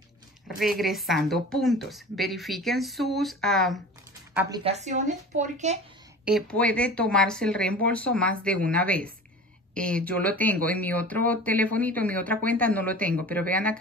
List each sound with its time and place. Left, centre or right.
0.6 s a woman's voice: centre
4.6 s speech: right
6.2 s a woman's voice: centre